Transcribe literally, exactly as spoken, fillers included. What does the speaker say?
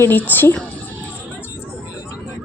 দিচ্ছি।